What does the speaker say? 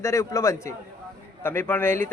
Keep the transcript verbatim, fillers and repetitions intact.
દરે ઉપલબ્ધ છે. તમે પણ વહેલી.